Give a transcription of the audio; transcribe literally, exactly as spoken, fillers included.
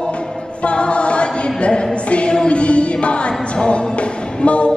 花月良宵意萬重。無。